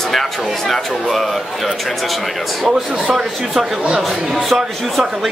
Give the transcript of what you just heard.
Natural transition, I guess. What was the Saugus Youth Soccer League?